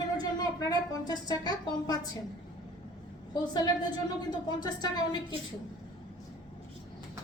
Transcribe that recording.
জন্য আপনারা 50 টাকা কম পাচ্ছেন। হোলসেলারদের জন্য কিন্তু 50 টাকা অনেক কিছু।